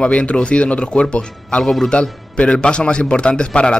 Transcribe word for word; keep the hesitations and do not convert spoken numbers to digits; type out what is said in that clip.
Había introducido en otros cuerpos, algo brutal. Pero el paso más importante es para la